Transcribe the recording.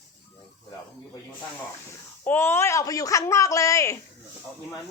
เวลาผมอยู่ไปอยู่ทางนอก โอ้ยออกไปอยู่ข้างนอกเลย เอาอีมา